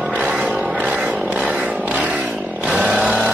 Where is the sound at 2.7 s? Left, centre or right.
Right.